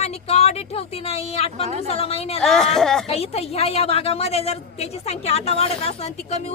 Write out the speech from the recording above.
आणि का ऑडिट ठेवती नाही 8-5 दिवसाला, महिन्याला? का इथं ह्या या भागामध्ये जर त्याची संख्या आता वाढत असेल, ती कमी.